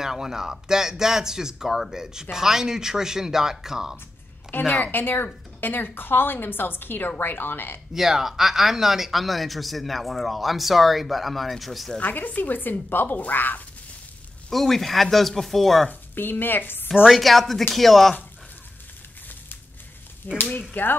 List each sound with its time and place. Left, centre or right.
0.0 s speech: centre
4.5 s speech: left
7.9 s speech: centre
12.0 s a woman's voice: left
14.5 s speech: centre
15.9 s speech: left
17.1 s speech: centre
20.3 s a woman's voice: left